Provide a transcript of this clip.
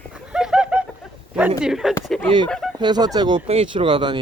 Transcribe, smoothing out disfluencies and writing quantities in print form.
편집, 편집. 이 회사 째고 뺑이 치러 가다니.